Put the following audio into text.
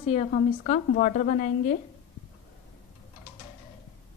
अब हम इसका वाटर बनाएंगे।